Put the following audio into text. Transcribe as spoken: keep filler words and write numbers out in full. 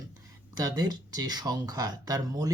তাদের যে সংখ্যা তার মৌলিক।